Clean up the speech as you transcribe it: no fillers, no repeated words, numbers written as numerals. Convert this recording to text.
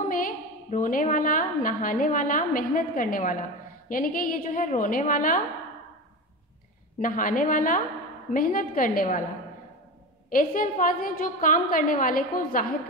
में रोने वाला, नहाने वाला, मेहनत करने वाला, यानी कि ये जो है रोने वाला, नहाने वाला, मेहनत करने वाला, ऐसे अल्फाज हैं जो काम करने वाले को ज़ाहिर।